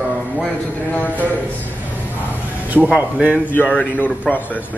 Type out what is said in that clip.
1, 2, 3, 9 cuts. Too hot blends, you already know the process, man.